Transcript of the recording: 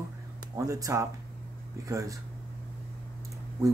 on the top because we